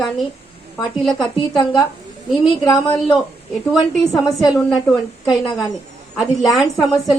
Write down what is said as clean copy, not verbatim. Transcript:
కానీ పార్టీలకు అతీతంగా మీ మీ గ్రామాల్లో ఎటువంటి సమస్యలు ఉన్నటువంటికైనా కానీ, అది ల్యాండ్ సమస్యలు.